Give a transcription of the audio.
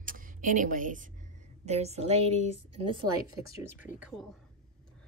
Anyways, there's the ladies, and this light fixture is pretty cool.